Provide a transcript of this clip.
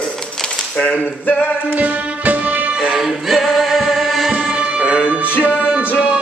And then, and then, and gentle.